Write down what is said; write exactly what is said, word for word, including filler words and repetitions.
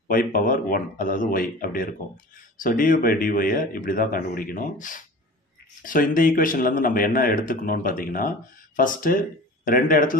Y power one, அதாவது Y அப்படி இருக்கும். So due by டிஒய்யை இப்படி தான் கண்டுபிடிக்கணும். ஸோ இந்த ஈக்குவேஷன்லேருந்து நம்ம என்ன எடுத்துக்கணும்னு பார்த்தீங்கன்னா, ஃபஸ்ட்டு ரெண்டு இடத்துல.